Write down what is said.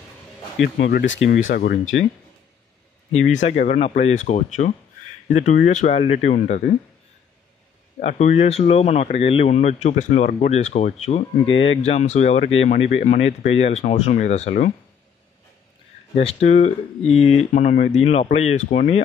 Youth mobility scheme visa గురించి. ఈ వీసాకి ఎవరైనా అప్లై చేసుకోవచ్చు. ఇది 2 ఇయర్స్ వ్యాలిడిటీ ఉంటుంది. ఆ 2 ఇయర్స్లో మనం అక్కడికి వెళ్ళి ఉండొచ్చు, ప్లస్ మళ్ళీ వర్క్ కూడా చేసుకోవచ్చు. ఇంకే ఎగ్జామ్స్ ఎవరికి ఏ మనీ అయితే పే చేయాల్సిన అవసరం లేదు అసలు. జస్ట్ ఈ మనం దీనిలో అప్లై చేసుకొని.